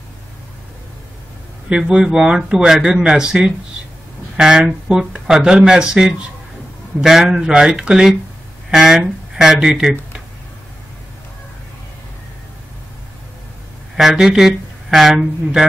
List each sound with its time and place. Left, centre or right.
1.7 s speech: centre
13.9 s speech: centre